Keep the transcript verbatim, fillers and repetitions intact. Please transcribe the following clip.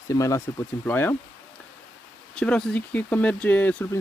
Se mai lasă puțin ploaia. Ce vreau să zic e că merge surprinzător.